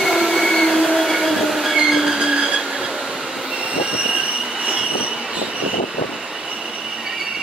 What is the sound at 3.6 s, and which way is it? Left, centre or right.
Train, right.